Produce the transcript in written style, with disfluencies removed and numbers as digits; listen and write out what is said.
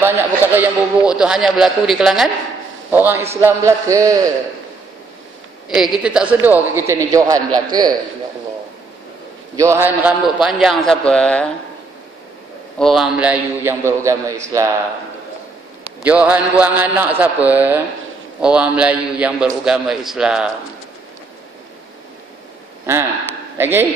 Banyak perkara yang buruk-buruk tu hanya berlaku di kalangan orang Islam belaka. Kita tak sedar ke kita ni Johan belaka? Ya Allah. Johan rambut panjang siapa? Orang Melayu yang beragama Islam. Johan buang anak siapa? Orang Melayu yang beragama Islam. Ha, lagi?